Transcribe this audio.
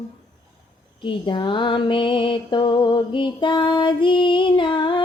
કીધા મેં તો ગીતાજીના.